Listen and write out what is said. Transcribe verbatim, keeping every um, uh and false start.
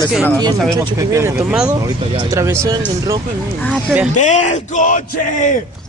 Es que aquí el muchacho que viene tomado se atravesó en el rojo y ¡Ve el coche!